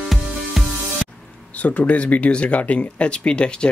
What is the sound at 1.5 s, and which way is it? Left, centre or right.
Speech, left.